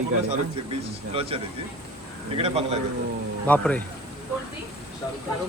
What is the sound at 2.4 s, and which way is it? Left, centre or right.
Speech, centre.